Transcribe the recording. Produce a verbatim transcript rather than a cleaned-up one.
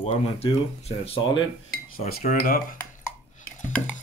What I'm gonna do is solid, so I stir it up.